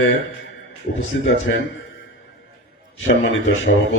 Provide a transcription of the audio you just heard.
উপস্থিত আছেন সম্মানিত সভাপতি।